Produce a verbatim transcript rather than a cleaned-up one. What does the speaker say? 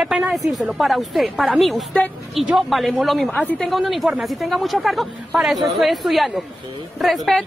Qué pena decírselo, para usted, para mí, usted y yo valemos lo mismo. Así tenga un uniforme, así tenga mucho cargo, para eso estoy estudiando. Respeto.